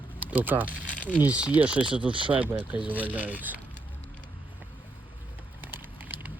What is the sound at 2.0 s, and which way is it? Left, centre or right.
Speech, centre.